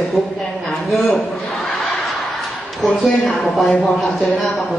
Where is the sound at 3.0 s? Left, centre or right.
Centre.